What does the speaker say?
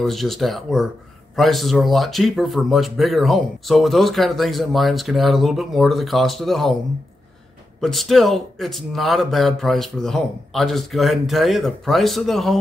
Was just at, where prices are a lot cheaper for much bigger homes. So with those kind of things in mind, it's going to add a little bit more to the cost of the home. But still, it's not a bad price for the home. I'll just go ahead and tell you the price of the home.